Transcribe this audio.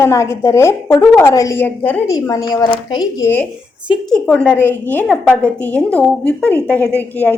ನಾಗಿದ್ದರೆ ಪಡುವಾರಳ್ಳಿಯ ಗರಡಿ ಮನೆಯವರ ಕೈಗೆ ಸಿಕ್ಕಿಕೊಂಡರೆ ಏನಪ್ಪ ಗತಿ ಎಂದು ವಿಪರೀತ ಹೆದರಿಕೆಯಾಯಿತು.